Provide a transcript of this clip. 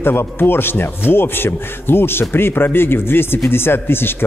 Этого поршня в общем лучше при пробеге в 250 тысяч.